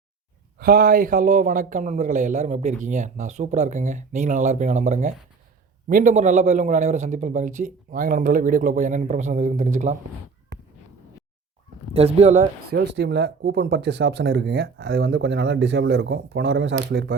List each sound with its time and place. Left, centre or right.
0.6 s a man's voice: right
11.9 s speech: right
12.7 s speech: right